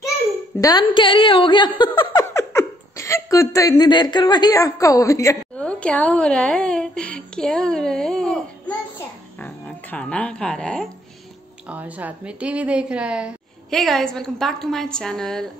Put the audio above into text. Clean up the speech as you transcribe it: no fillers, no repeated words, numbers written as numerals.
Done कह रही है, हो गया। खुद तो इतनी देर करवाई, आपका हो भी गया। तो क्या हो रहा है, क्या हो रहा है? हाँ, खाना खा रहा है और साथ में टीवी देख रहा है। Hey guys, welcome back to my channel.